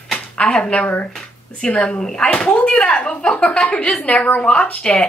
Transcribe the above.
I have never seen that movie. I told you that before. I've just never watched it.